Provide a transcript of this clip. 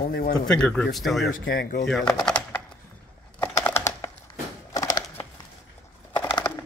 Only one The finger grip still, your fingers can't go the other.